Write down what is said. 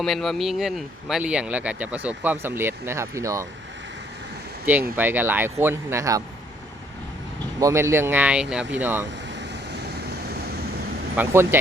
แม่นว่ามีเงินมาเลี้ยงแล้วก็จะประสบความสำเร็จนะครับ พี่น้อง เจ๊งไปก็หลายคนนะครับ บ่แม่นเรื่องง่ายนะครับพี่น้อง บางคนใจ